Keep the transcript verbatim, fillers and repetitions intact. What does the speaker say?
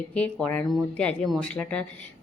রেখে কড়ার মধ্যে আজকে মশলাটা।